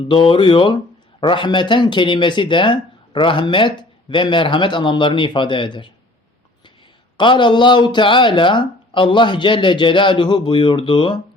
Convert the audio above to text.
Doğru yol, rahmeten kelimesi de rahmet ve merhamet anlamlarını ifade eder. Allahu Teala, Allah Celle Celaluhu buyurdu.